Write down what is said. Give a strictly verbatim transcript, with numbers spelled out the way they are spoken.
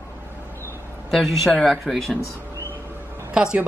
There's your shutter actuations. Cost you